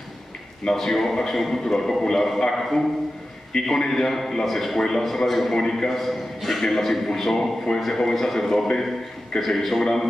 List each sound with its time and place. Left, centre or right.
0.7 s a man's voice: centre
5.6 s a man's voice: centre